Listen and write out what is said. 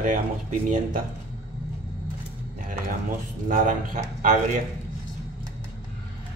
Agregamos pimienta, le agregamos naranja agria.